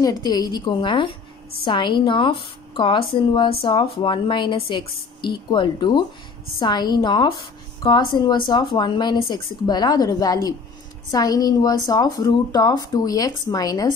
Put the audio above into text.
எடுத்து எழுதிக்கோங்க. Sin of cos inverse of 1 minus x equal to sin of cos inverse of 1 minus x க்கு பதிலாக அதோட value sin inverse of root of 2x minus.